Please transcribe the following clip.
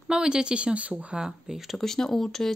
Małe dzieci się słucha, by ich czegoś nauczyć.